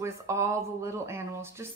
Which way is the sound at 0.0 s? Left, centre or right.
Centre.